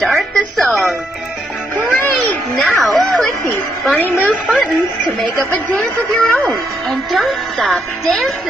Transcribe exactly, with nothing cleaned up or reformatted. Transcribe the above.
Start the song. Great! Now click these funny move buttons to make up a dance of your own. And don't stop dancing.